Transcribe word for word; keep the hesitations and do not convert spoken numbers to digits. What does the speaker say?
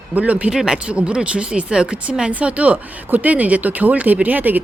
물론 비를 맞추고 물을 줄 수 있어요. 그치만서도 그때는 이제 또 겨울 대비를 해야 되기.